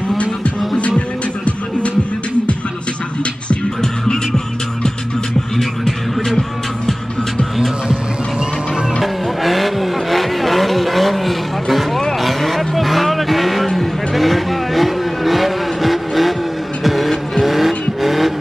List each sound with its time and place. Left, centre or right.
0.7 s music: left
3.8 s music: centre
5.6 s music: centre
9.0 s vehicle: centre
16.8 s music: centre
17.1 s vehicle: centre